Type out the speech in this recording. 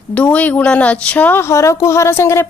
2 ଗୁଣନ 6, ହରକୁ ହର ସାଙ୍ଗରେ।